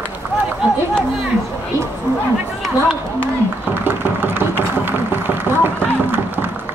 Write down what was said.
At this time, it's time.